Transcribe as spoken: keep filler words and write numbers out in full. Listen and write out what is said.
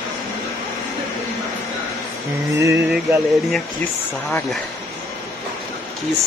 Me, galerinha, que saga. Que